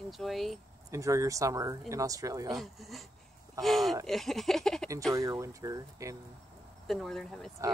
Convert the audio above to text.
Enjoy your summer in Australia. Enjoy your winter in the Northern Hemisphere.